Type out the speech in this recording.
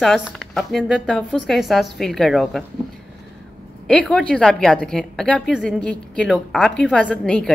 अपने अंदर तहफ़्फ़ुज़ का एहसास फ़ील कर रहा होगा। एक और चीज़ आप याद रखें, अगर आपकी ज़िंदगी के लोग आपकी हिफाजत नहीं कर।